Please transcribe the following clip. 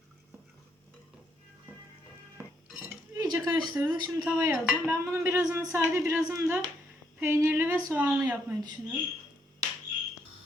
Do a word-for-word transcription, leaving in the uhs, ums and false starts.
İyice karıştırdık. Şimdi tavaya alacağım. Ben bunun birazını sade, birazını da peynirli ve soğanlı yapmayı düşünüyorum.